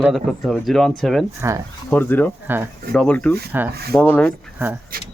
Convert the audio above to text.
যোগাযোগ করতে হবে 017 40 22 88।